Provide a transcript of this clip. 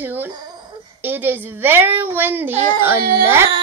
It is very windy on.